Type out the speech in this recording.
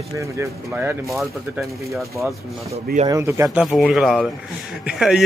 इसने मुझे बुलाया नमाज पढ़ते टाइम कि यार बात सुनना, तो अभी आया हूँ तो कहता फ़ोन ख़राब है।